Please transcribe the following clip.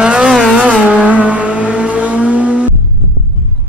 (no speech)